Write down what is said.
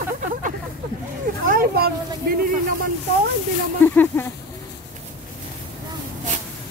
Ay, binili naman to. Hindi naman.